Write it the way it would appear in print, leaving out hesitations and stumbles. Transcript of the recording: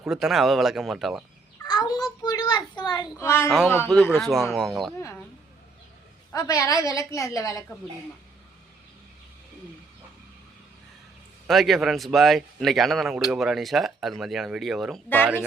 கொடுத்தனா அவள் விளக்க மாட்டாளாம். அவங்க புது பஸ் வாங்குவாங்க. அவங்க புது ப்ரஷ் வாங்குவாங்களாம். அப்ப யாராவது விளக்குனதுல விளக்க முடியுமா? ஓகே ஃப்ரெண்ட்ஸ், பாய். இன்னைக்கு அன்னதானம் கொடுக்க போகிற அனிஷா. அது மதியானம் வீடியோ வரும், பாருங்க.